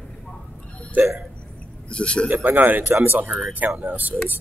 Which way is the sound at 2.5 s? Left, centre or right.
Right.